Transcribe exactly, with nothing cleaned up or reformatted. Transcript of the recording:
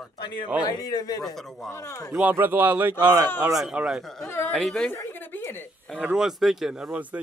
I need a Oh. I need a minute. Breath of the Wild. You want Breath of the Wild Link? All right, all right, all right. Anything? He's already gonna be in it. Everyone's thinking. Everyone's thinking.